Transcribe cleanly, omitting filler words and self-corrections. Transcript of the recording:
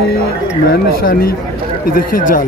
मैं निशानी ये देखें जाल।